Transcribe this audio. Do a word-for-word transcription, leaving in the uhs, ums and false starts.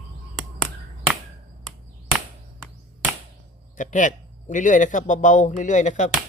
กระแทกเรื่อยๆนะครับเบาๆเรื่อยๆนะครับ